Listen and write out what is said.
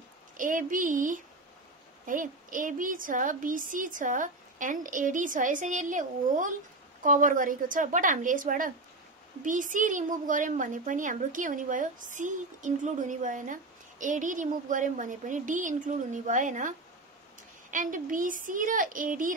AB है, AB छ, BC छ एन्ड एडी छ। यसरी यसले होल कभर गरेको छ। बट हामीले यसबाट बिसी रिमुभ गऱ्यौँ भने पनि हाम्रो के हुने भयो? सी इन्क्लुड हुने भएन। एडी रिमुभ गऱ्यौँ भने पनि डी इन्क्लुड हुने भएन। एन्ड बिसी र एडी।